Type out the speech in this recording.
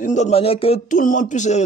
Une autre manière que tout le monde puisse se